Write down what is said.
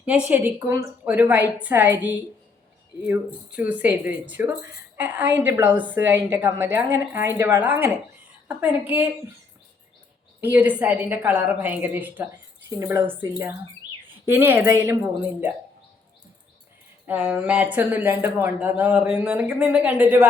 ഞാൻ ശരിക്കും ഒരു വൈറ്റ് സാരി ചൂസ് ചെയ്ത് വെച്ചു. അതിന്റെ ബ്ലൗസ്, അതിന്റെ കമ്മൽ, അങ്ങനെ അതിന്റെ വള, അങ്ങനെ. അപ്പോൾ എനിക്ക് ഈ ഒരു സാരീന്റെ കളറ് ഭയങ്കര ഇഷ്ടമാണ്. പക്ഷെ ഇതിന്റെ ബ്ലൗസ് ഇല്ല. ഇനി ഏതായാലും പോകുന്നില്ല. മാച്ചൊന്നും ഇല്ലാണ്ട് പോണ്ടെന്നാ പറയുന്നത്. എനിക്ക് നിന്നെ കണ്ടിട്ട്.